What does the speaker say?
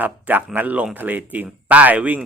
ครับ จากนั้นลงทะเลจีนใต้วิ่ง